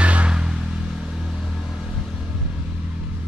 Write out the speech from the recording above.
(no speech)